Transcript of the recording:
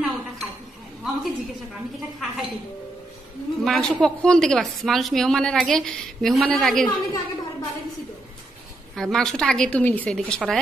না ওটা খাই কি খায় না, আমাকে জিজ্ঞাসা করে আমি কি এটা খাই। মাংস কখন থেকে বাঁচছে মানুষ মেহমানের আগে, আর মাংসটা আগে তুমি নিছো, এদিকে সরায়।